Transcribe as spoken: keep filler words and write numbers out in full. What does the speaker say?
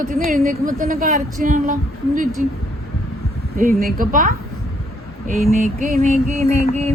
എഴുന്നേക്കുമ്പോ തന്നെ കരച്ചിനാണല്ലോ. എന്ത് പറ്റി? എഴുന്നേക്കപ്പാ, എഴുന്നേക്ക്, എഴുന്നേക്ക്, എഴുന്നേക്ക്.